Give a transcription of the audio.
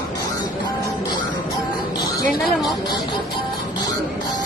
Yan na lang, oh.